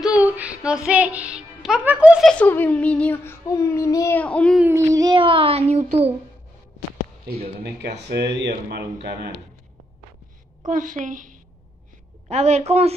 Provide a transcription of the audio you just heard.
YouTube, no sé. Papá, ¿cómo se sube un video a YouTube? Y lo tenés que hacer y armar un canal. ¿Cómo se? A ver, ¿cómo se?